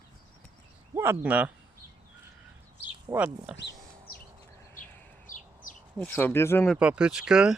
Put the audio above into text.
Ładna. Ładna. I co, bierzemy papyczkę.